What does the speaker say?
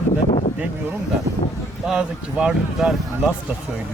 Demiyorum da bazı ki varlıklar laf da söylüyor.